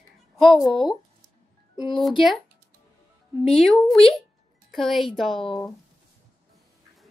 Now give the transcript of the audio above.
Ho-Oh, Lugia, Mew e Claydol.